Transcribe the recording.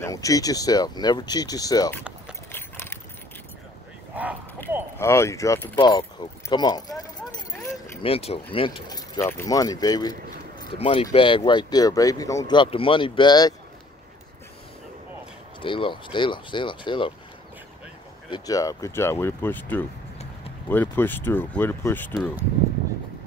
Don't cheat yourself. Never cheat yourself. Oh, you dropped the ball, Kobe. Come on. Mental, mental. Drop the money, baby. The money bag right there, baby. Don't drop the money bag. Stay low, stay low, stay low, stay low. Good job, good job. Way to push through. Way to push through. Way to push through.